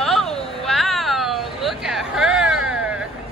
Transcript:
Oh wow, look at her.